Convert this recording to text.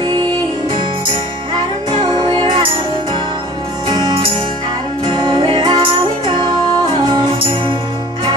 I don't know where I belong. I don't know where I went wrong.